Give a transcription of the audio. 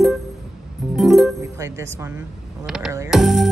We played this one a little earlier.